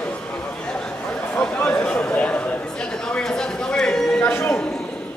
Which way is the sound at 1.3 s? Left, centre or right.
Centre.